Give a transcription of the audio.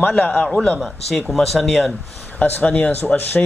Mala a ulama sii ko masa niyan a skaniyan so Ash-Shaykh.